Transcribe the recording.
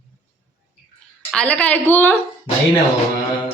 आलं का ऐकू? नाही ना बाबा.